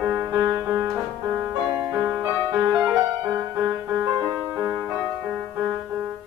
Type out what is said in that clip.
(no speech)